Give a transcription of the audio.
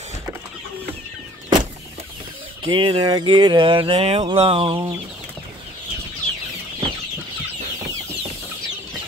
Can I get an outlaw?